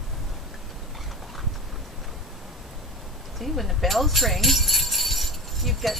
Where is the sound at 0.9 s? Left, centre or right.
Centre.